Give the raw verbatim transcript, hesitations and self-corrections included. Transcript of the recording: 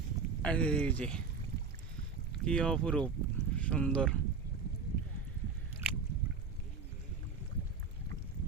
এই যে কি অপরূপ সুন্দর।